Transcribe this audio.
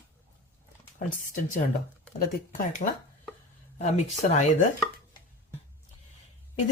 Consistency കണ്ടോ, നല്ല തിക്കായിട്ടുള്ള മിക്സറായത്.